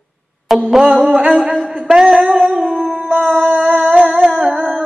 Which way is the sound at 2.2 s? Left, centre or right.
Right.